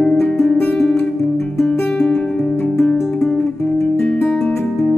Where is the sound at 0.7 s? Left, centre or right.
Centre.